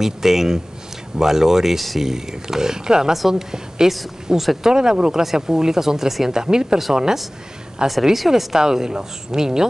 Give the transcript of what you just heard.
Transmiten valores y... Claro, además es un sector de la burocracia pública, son 300.000 personas al servicio del Estado y de los niños.